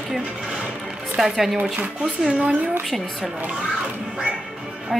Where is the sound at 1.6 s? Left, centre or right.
Right.